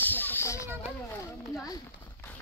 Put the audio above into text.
La cosa del caballo agarró, mira.